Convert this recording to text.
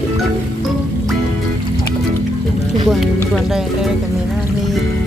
Rwanda Air Kamina ni.